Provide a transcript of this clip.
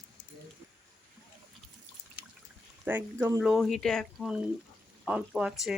তো একদম লো হিটে এখন অল্প আছে।